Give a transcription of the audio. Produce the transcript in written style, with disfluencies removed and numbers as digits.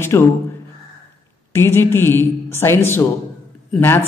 Next TGT science maths.